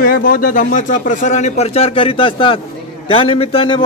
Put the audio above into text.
हे बौद्ध धम्माचा प्रसार आणि प्रचार करीत असतात. त्यानिमित्ताने.